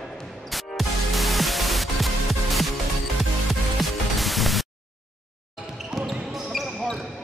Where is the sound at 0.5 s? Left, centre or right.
Centre.